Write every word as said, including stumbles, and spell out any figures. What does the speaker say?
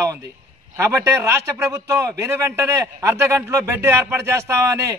ఉంది. కాబట్టి రాష్ట్ర ప్రభుత్వం వెను వెంటనే అర్ధ గంటలో బెడ్ ఏర్పాటు చేస్తామని.